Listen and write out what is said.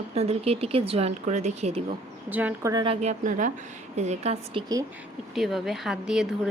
আপনাদেরকে এটিকে জয়েন্ট করে দেখিয়ে দিব। জয়েন্ট করার আগে আপনারা এই যে কাজটিকে একটু এভাবে হাত দিয়ে ধরে।